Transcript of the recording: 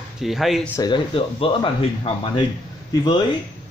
Thì hay xảy ra hiện tượng vỡ màn hình, hỏng màn hình. Thì với